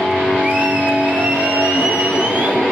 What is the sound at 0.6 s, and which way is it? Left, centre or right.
Music, right.